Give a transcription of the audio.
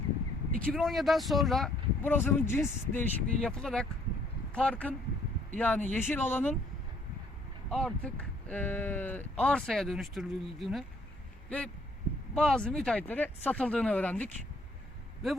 2017'den sonra burasının cins değişikliği yapılarak parkın, yani yeşil alanın artık arsaya dönüştürüldüğünü ve bazı müteahhitlere satıldığını öğrendik. Ve